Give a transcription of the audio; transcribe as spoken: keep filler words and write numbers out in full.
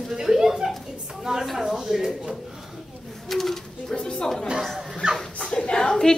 Do we have to? It's not in my locker. Where's the supplements? Now? They